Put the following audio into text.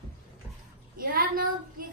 You have no. You